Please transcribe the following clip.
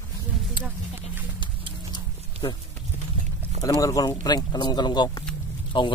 Kanang mga galunggong, preng, kanang mga galunggong.